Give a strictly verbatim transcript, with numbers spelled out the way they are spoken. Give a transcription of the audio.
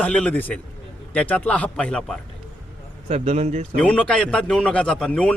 झालेलं दिसेल. त्याच्यातला हा पहिला पार्ट आहे. साहेब, धनंजय निवडणुका येतात, निवडणुका जातात. निवडणूक.